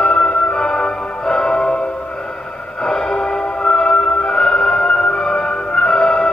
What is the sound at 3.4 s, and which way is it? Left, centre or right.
Music, left.